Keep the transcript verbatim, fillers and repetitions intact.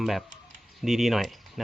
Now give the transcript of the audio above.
แบบดีๆหน่อยนะ